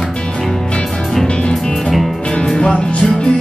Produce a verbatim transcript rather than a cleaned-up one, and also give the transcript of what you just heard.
Everyone should be.